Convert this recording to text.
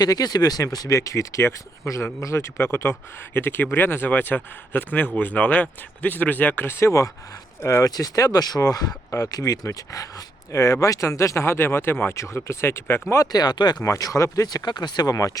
Такі собі самі по собі як квітки, як можливо, типу, як ото є такий бур'ян, називається заткнигузно. Але подивіться, друзі, як красиво оці стебла, що квітнуть. Бачите, воно теж нагадує мати мачуху. Тобто це типу як мати, а то як мачуха. Але подивіться, яка красива мачуха.